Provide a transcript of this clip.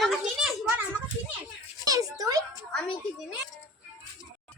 আমাকে চিনিস বল, আমাকে চিনিস তুই? আমি কি চিনিস?